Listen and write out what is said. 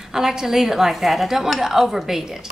I like to leave it like that. I don't want to overbeat it.